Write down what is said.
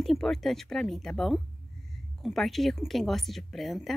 Muito importante pra mim, tá bom? Compartilhe com quem gosta de planta.